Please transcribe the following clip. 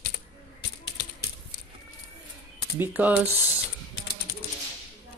Because.